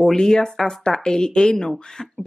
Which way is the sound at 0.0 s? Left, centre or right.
Centre.